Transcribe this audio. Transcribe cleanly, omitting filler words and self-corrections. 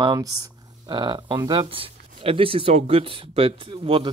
Mounts on that. This is all good, but what the